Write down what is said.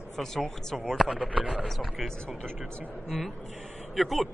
Versucht, sowohl Van der Bellen als auch Griss zu unterstützen. Mhm. Ja gut.